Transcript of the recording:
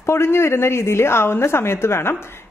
പൊടിഞ്ഞു വരുന്ന രീതിയിൽ ആവുന്ന സമയത്ത് വേണം.